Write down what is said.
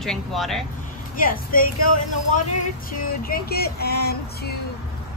Drink water? Yes, they go in the water to drink it and to